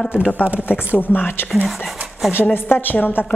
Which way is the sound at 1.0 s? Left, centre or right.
Left.